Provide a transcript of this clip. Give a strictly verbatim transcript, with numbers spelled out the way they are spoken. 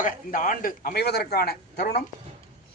இந்த ஆண்டு அமைவதற்கான தருணம்.